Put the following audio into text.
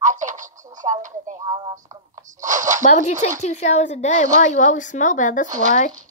I take 2 showers a day. How else come smell? Why would you take 2 showers a day? Why? You always smell bad, that's why.